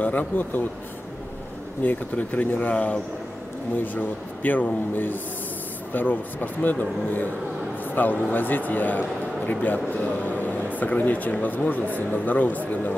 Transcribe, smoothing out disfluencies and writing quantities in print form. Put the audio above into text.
Работа, вот некоторые тренера, мы же вот первым из здоровых спортсменов мы стал вывозить я ребят с ограниченными возможностями на здоровые соревнования.